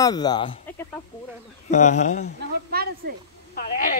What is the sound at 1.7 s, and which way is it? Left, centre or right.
Speech, left.